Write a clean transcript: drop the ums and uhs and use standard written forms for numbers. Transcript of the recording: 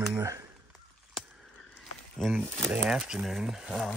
In the afternoon.